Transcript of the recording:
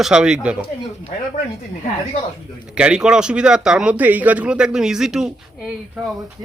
স্বাভাবিক ব্যাপার। ক্যারি করা অসুবিধা, আর তার মধ্যে এই গাছগুলো তো একদম ইজি টু। এই সব হচ্ছে।